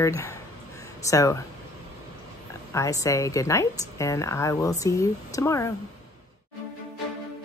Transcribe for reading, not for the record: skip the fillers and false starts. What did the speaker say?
So I say good night, and I will see you tomorrow.